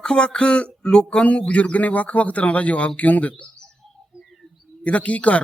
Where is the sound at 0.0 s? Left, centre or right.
Centre.